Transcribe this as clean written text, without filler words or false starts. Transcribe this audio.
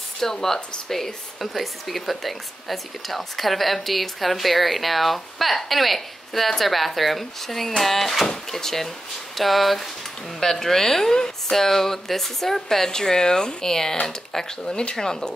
Still lots of space and places we can put things, as you can tell. It's kind of empty, it's kind of bare right now. But anyway, so that's our bathroom. Shutting that, kitchen, dog, bedroom. So this is our bedroom, and actually let me turn on the